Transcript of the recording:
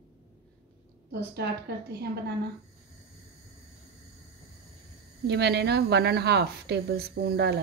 तो स्टार्ट करते हैं बनाना। ये मैंने ना 1.5 टेबल स्पून डाला।